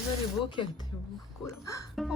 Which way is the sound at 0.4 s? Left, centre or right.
Centre.